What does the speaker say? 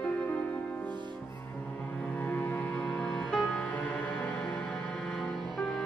(no speech)